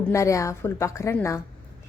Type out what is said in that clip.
उडणाऱ्या फुलपाखरांना.